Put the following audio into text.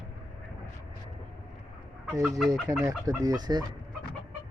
এই যে এখানে একটা দিয়েছে।